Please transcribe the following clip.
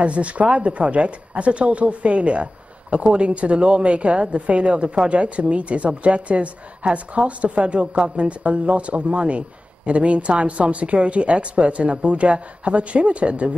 Has described the project as a total failure. According to the lawmaker, the failure of the project to meet its objectives has cost the federal government a lot of money. In the meantime, some security experts in Abuja have attributed the